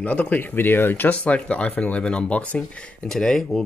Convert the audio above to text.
Another quick video, just like the iPhone 11 unboxing, and today we'll